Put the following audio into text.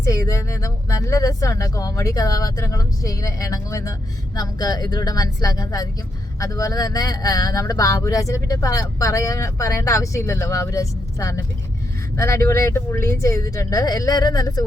ചെയ്തതെന്നും നല്ല രസമുണ്ട്. കോമഡി കഥാപാത്രങ്ങളും ഷെയ്ൻ ഇണങ്ങുമെന്ന് നമുക്ക് ഇതിലൂടെ മനസ്സിലാക്കാൻ സാധിക്കും. അതുപോലെ തന്നെ നമ്മുടെ ബാബുരാജിനെ പിന്നെ പറയേണ്ട ആവശ്യമില്ലല്ലോ. ബാബുരാജ് സാറിനെ പറ്റി നല്ല അടിപൊളിയായിട്ട് പുള്ളിയും ചെയ്തിട്ടുണ്ട്. എല്ലാവരും നല്ല.